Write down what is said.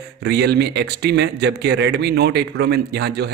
Realme XT में, जबकि Redmi Note 8 Pro में यहाँ जो है।